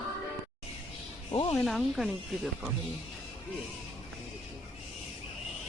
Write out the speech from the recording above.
ஓ, என்ன அங்கே நிற்குதுப்பா.